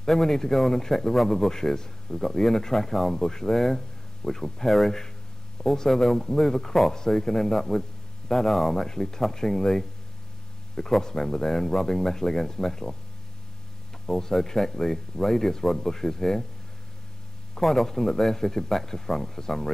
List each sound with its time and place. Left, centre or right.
0.0 s a man's voice: centre
14.0 s a man's voice: centre
17.6 s a man's voice: centre